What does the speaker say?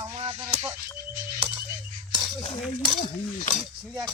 আমাদের তো। ছিঁড়া।